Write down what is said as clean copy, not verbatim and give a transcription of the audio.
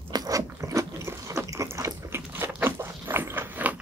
(no speech)